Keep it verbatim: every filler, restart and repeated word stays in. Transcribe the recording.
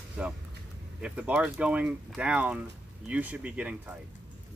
So if the bar is going down, you should be getting tight.